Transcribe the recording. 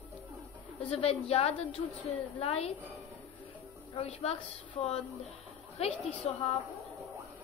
Also wenn ja, dann tut's mir leid. Aber ich mag's von richtig so haben.